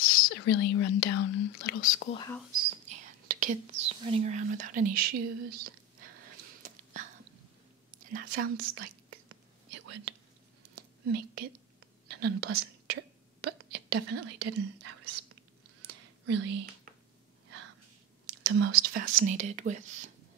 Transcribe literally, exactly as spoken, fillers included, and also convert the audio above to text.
A really rundown little schoolhouse and kids running around without any shoes. Um, and that sounds like it would make it an unpleasant trip, but it definitely didn't. I was really um, the most fascinated with.